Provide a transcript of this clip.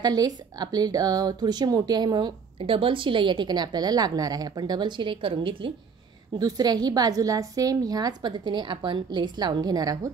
आता लेस आपली थोडीशी मोठी आहे म्हणून डबल शिलाई या ठिकाणी आपल्याला लागणार आहे. आपण डबल शिलाई करून घेतली. दुसऱ्याही बाजूला सेम ह्याच पद्धतीने आपण लेस लावून घेणार आहोत.